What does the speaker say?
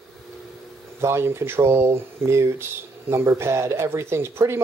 Volume control, mute, number pad, everything's pretty much.